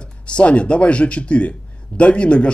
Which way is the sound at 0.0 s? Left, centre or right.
Left.